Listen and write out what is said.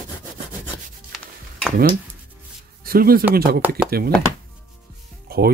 그러면 슬근슬근 작업했기 때문에 거의.